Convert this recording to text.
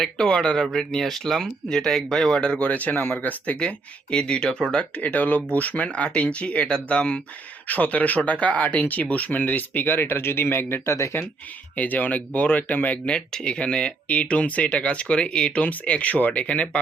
একটা order update নিয়ে আসলাম, যেটা এক ভাই অর্ডার করেছেন আমার কাছ থেকে। এই দুইটা প্রোডাক্ট, এটা হলো বুশম্যান 8 ইঞ্চি, এটার দাম 1700 টাকা। 8 ইঞ্চি বুশম্যানের স্পিকার। এটার যদি ম্যাগনেটটা দেখেন, এই যে অনেক বড় একটা ম্যাগনেট, এখানে 8 ওমসে এটা কাজ করে, 8 ওমস 100 ওয়াট। এখানে।